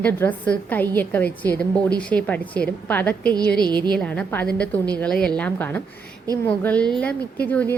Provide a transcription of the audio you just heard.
Dress കൈയൊക്കെ വെച്ച് തരും, ബോഡി ഷേപ്പ് അടിച്ച് തരും. അപ്പോൾ അതൊക്കെ ഈ ഒരു ഏരിയയിലാണ്. അപ്പോൾ അതിന്റെ തുണികൾ എല്ലാം കാണും. ഈ മുകളിലെ മിക്ക ജോലി.